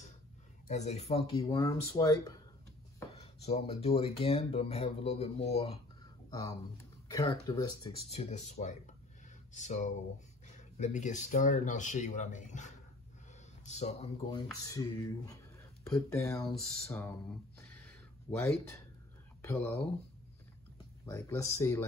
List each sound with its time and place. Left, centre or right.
0.7 s speech: left
1.4 s speech: centre
7.1 s speech: centre
17.6 s a sound: centre
19.4 s speech: centre
21.0 s speech: centre